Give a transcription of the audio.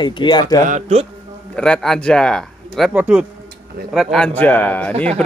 Iki ada Dut Red Anja, Red Podut, Red Anja. Ini.